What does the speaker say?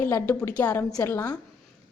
லட்டு பிடிக்க ஆரம்பிச்சிடலாம்.